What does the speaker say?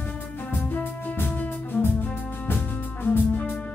(no speech)